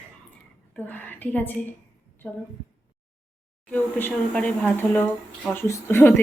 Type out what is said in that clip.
তো ঠিক আছে, চলো। কেউ প্রেশার কুকারে ভাত হলো অসুস্থ।